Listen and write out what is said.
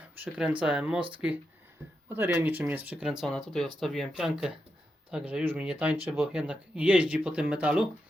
Przykręcałem mostki. Bateria niczym nie jest przykręcona. Tutaj odstawiłem piankę, także już mi nie tańczy, bo jednak jeździ po tym metalu.